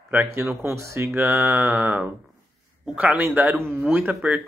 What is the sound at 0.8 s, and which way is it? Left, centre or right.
Speech, right.